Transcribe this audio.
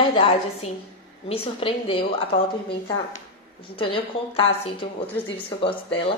Verdade, assim, me surpreendeu. A Paula Pimenta, não tenho nem o que contar, assim, tem outros livros que eu gosto dela.